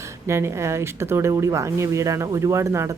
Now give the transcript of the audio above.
ഞാൻ ഇഷ്ടത്തോടെ കൂടി വാങ്ങിയ വീടാണ്. ഒരുപാട്.